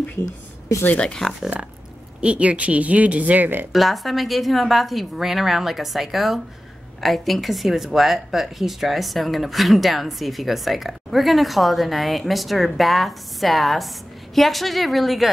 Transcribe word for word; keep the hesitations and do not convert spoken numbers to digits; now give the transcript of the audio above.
Piece. Usually like half of that. Eat your cheese, you deserve it. Last time I gave him a bath, he ran around like a psycho. I think 'cause he was wet, but he's dry, so I'm gonna put him down and see if he goes psycho. We're gonna call it a night. Mister Bath Sass. He actually did really good.